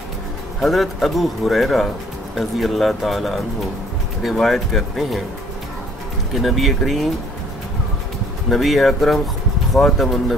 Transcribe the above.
हज़रत अबू हुरैरा रज़ी अल्लाह ताला अन्हु रिवायत करते हैं कि नबी करीम, नबी अकरम ख़ातमुन।